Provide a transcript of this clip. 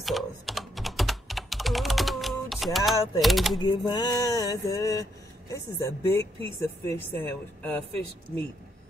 Sauce. Ooh, child, Thanksgiving. This is a big piece of fish sandwich, fish meat.